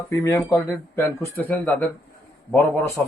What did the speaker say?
Premium কোয়ালিটির pant খুঁজতেছেন, যাদের বড় বড়।